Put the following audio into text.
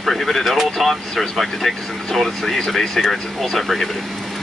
Prohibited at all times. There are smoke detectors in the toilets. The use of e-cigarettes is also prohibited.